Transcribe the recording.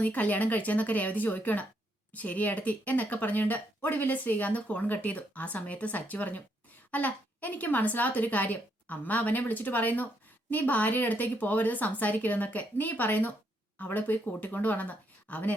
നീ കല്യാണം കഴിച്ചെന്നൊക്കെ രേവതി ചോദിക്കണം. ശരി ഏടത്തി എന്നൊക്കെ പറഞ്ഞുകൊണ്ട് ഒടുവിലെ ശ്രീകാന്ത് ഫോൺ കട്ട് ചെയ്തു. ആ സമയത്ത് സച്ചി പറഞ്ഞു, അല്ല എനിക്ക് മനസ്സിലാവാത്തൊരു കാര്യം, അമ്മ അവനെ വിളിച്ചിട്ട് പറയുന്നു നീ ഭാര്യയുടെ അടുത്തേക്ക് പോവരുത്, സംസാരിക്കരുതെന്നൊക്കെ. നീ പറയുന്നു അവളെ പോയി കൂട്ടിക്കൊണ്ടു പോണെന്ന്. അവൻ